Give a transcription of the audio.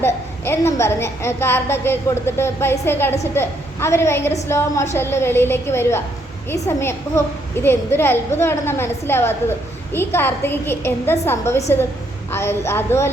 എന്നും പറഞ്ഞ് കാർഡൊക്കെ കൊടുത്തിട്ട് പൈസയൊക്കെ അടച്ചിട്ട് അവർ ഭയങ്കര സ്ലോ മോഷനിൽ വെളിയിലേക്ക് വരിക. ഈ സമയം ഓ, ഇത് എന്തൊരു അത്ഭുതമാണെന്നാണ് മനസ്സിലാവാത്തത്. ഈ കാർത്തികയ്ക്ക് എന്താ സംഭവിച്ചത്? അതുമല്ല.